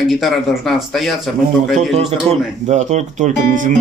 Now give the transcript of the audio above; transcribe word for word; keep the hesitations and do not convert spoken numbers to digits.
Гитара должна отстояться, мы только Ну, то- одели только, только, струны. да, только, только натянули.